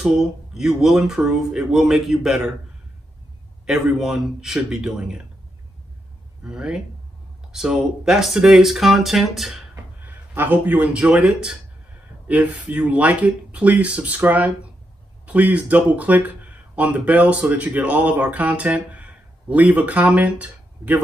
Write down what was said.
Tool, you will improve. It will make you better. Everyone should be doing it. All right. So that's today's content. I hope you enjoyed it. If you like it, please subscribe. Please double click on the bell so that you get all of our content. Leave a comment. Give